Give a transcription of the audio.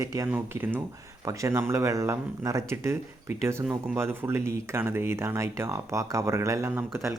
Set ചെയ്യാൻ നോക്കിയിരുന്നു. പക്ഷേ നമ്മൾ വെള്ളം നിറച്ചിട്ട് പിറ്റേ ദിവസം നോക്കുമ്പോൾ അത് ഫുള്ള് ലീക്കാണ്. ദേ ഇതാണ് ഐറ്റം. അപ്പോൾ ആ കവറുകളെല്ലാം നമുക്ക്.